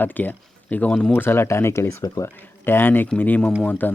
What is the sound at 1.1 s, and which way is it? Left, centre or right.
Speech, left.